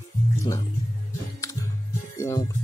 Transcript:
Nah, yang